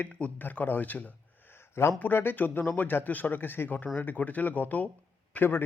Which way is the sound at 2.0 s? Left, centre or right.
Left.